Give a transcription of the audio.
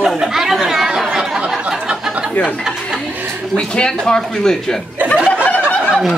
Yes. We can't talk religion.